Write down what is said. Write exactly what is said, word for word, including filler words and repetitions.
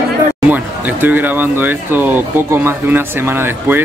Bueno, estoy grabando esto poco más de una semana después.